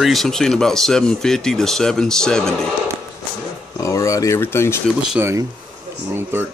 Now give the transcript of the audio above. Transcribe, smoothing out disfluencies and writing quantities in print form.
I'm seeing about 750 to 770. Alrighty, everything's still the same. We're on 13.